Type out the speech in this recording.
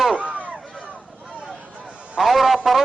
ಅವರ ಪರ.